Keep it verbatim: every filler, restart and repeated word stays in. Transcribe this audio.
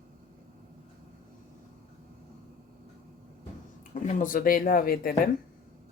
Unumuzu da ilave edelim.